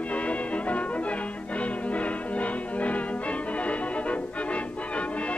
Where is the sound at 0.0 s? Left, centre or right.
Left.